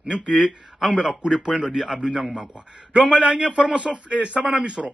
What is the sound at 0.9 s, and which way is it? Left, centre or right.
Speech, right.